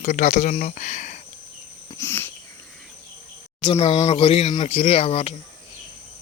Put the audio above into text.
রাতের জন্য রান্না করি, রান্না করে আবার।